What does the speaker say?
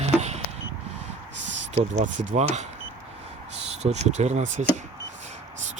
122, 114.